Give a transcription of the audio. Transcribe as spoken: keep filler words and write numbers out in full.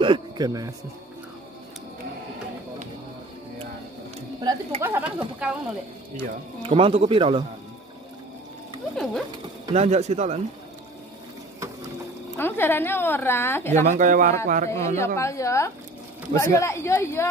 Genesis. Berarti buka sampean nggo bekal ngono, Lek. Iya. Komang tuku piro lho? Oke, wes. Nah, njak sitok lan. Ang jarane ora. Ya mang kaya wareg-wareg ngono kok. Ya, Pal ya. Wis Mbak yo lek iya iya.